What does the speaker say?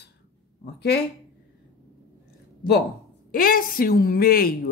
ok? Bom, esse 1,5